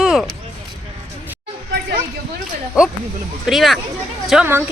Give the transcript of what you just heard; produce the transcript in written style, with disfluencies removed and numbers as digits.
ઓપ પ્રીવા, જો મંકી.